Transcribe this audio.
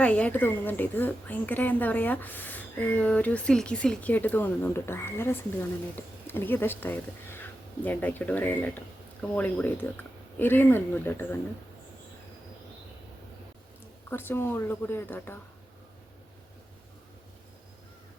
Dry ആയിട്ട് തോന്നുന്നുണ്ട്. ഇത് ഭയങ്കര എന്താ പറയുക, ഒരു സിൽക്കി സിൽക്കി ആയിട്ട് തോന്നുന്നുണ്ട് കേട്ടോ. നല്ല രസമുണ്ട് കാണാനായിട്ട്. എനിക്കിത് ഇഷ്ടമായത്. ഞാൻ ഉണ്ടാക്കിയിട്ട് പറയല്ല കേട്ടോ. മോളിയും കൂടി എഴുതി വെക്കാം. എരിയുന്നൊന്നുമില്ല കേട്ടോ കണ്ണ്. കുറച്ച് മുകളിൽ കൂടി എഴുതാം കേട്ടോ.